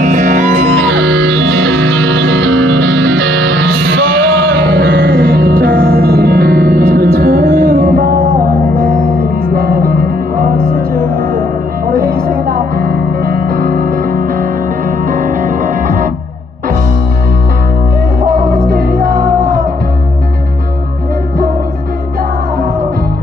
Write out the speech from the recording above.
Sonic pain spread through my veins like oxygen. I want to hear you sing it now. It holds me up, it pulls me down.